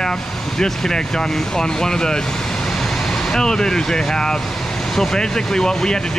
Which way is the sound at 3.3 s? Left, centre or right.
Centre.